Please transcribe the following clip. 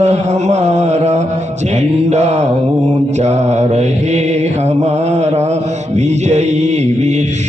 हमारा, झंडा ऊंचा रहे हमारा, विजयी.